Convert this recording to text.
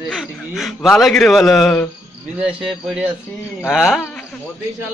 ভালো করে বলো। বিদেশে পড়ে আছি। হ্যাঁ।